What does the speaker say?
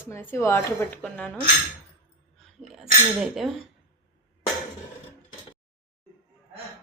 అనేసి వాటర్ పెట్టుకున్నాను గ్యాస్ మీద అయితే.